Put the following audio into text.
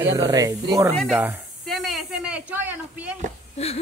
Re gorda. Se me echó ya los pies.